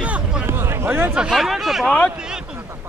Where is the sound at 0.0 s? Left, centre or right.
Right.